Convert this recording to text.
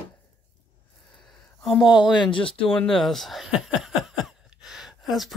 I'm all in just doing this. That's